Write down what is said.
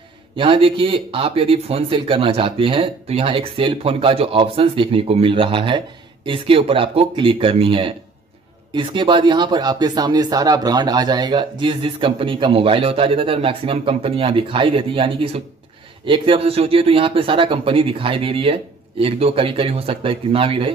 यहाँ देखिए, आप यदि फोन सेल करना चाहते हैं तो यहाँ एक सेल फोन का जो ऑप्शन देखने को मिल रहा है, इसके ऊपर आपको क्लिक करनी है। इसके बाद यहाँ पर आपके सामने सारा ब्रांड आ जाएगा, जिस जिस कंपनी का मोबाइल होता है, ज़्यादातर मैक्सिमम कंपनियां दिखाई देती है। यानी कि एक तरफ से सोचिए तो यहाँ पे सारा कंपनी दिखाई दे रही है, एक दो कभी कभी हो सकता है कि ना भी रहे।